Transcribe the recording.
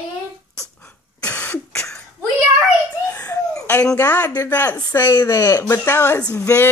We already did this. And God did not say that, but that was very.